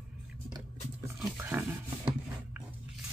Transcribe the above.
Okay.